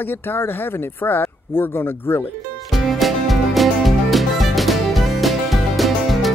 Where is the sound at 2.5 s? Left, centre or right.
Centre.